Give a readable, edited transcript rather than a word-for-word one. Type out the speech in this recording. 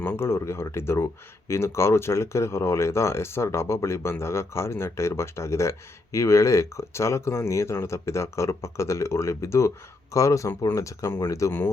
ಮಂಗಳೂರಿಗೆ ಹೊರಟಿದ್ದರು. ಇನ್ನು ಕಾರು ಚಳ್ಳಕೆರೆ ಹೊರವಲಯದ ಎಸ್ಆರ್ ಡಾಬಾ ಬಳಿ ಬಂದಾಗ ಕಾರಿನ ಟೈರ್ ಬರ್ಸ್ಟ್ ಆಗಿದೆ. ಈ ವೇಳೆ ಚಾಲಕನ ನಿಯಂತ್ರಣ ತಪ್ಪಿದ ಕಾರು ಪಕ್ಕದಲ್ಲಿ ಉರುಳಿ ಬಿದ್ದು ಕಾರು ಸಂಪೂರ್ಣ ಜಖಂಗೊಂಡಿದ್ದು.